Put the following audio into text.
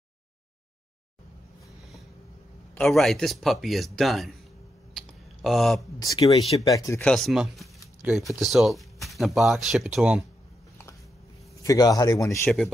All right, this puppy is done. Just get ready to ship back to the customer. Get ready to put this all in a box, ship it to them. Figure out how they want to ship it.